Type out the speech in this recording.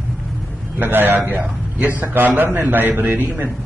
लगाया गया। ये स्कॉलर ने लाइब्रेरी में।